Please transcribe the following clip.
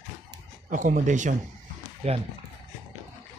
Accommodation. Yan.